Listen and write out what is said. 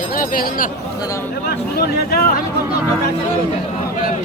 না।